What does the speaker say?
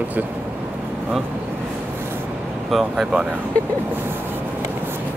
子。嗯，对哦，太短了。